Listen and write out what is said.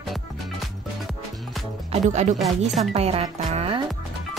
Aduk-aduk lagi sampai rata.